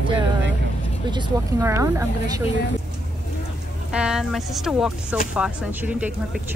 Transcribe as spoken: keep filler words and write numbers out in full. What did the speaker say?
Uh, we're just walking around. I'm gonna show you. And my sister walked so fast and she didn't take my picture.